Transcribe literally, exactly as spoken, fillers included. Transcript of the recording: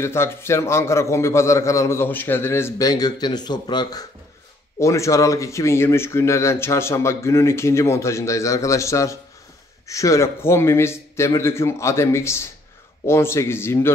Takipçilerim, Ankara Kombi Pazarı kanalımıza hoş geldiniz. Ben Gökdeniz Toprak. on üç Aralık iki bin yirmi üç günlerden çarşamba, günün ikinci montajındayız arkadaşlar. Şöyle kombimiz demir döküm Ademix on sekiz yirmi dört.